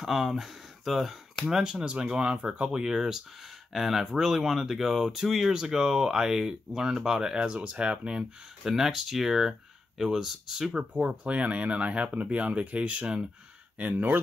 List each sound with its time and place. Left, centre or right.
0.0 s speech: centre
10.9 s speech: right